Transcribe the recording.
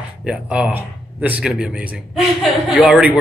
Yeah. Oh, this is going to be amazing. You already